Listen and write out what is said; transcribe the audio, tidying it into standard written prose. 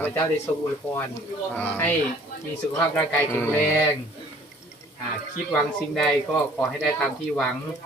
พเจ้าได้ทรงอวยพร ให้มีสุขภาพร่างกายแข็งแรง คิดหวังสิ่งใดก็ขอให้ได้ตามที่หวัง